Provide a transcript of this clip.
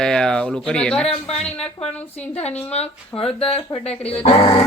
ઓલું કરીએ ને. ગરમ પાણી નાખવાનું, સીંધા નિમક, હળદર, ફટાકડી.